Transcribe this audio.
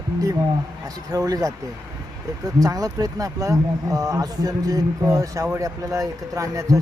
Team अशी खेळवली जाते. एक चांगला प्रयत्न आपला असोसिएशनचे एक शाहूवाडी आपल्याला एकत्र आणण्याचा.